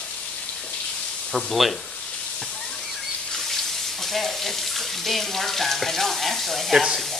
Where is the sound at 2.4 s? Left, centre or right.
Centre.